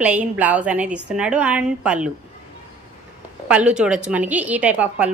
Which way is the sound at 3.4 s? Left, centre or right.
Centre.